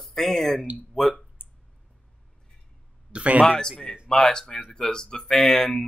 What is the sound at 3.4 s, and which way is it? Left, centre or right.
Speech, centre.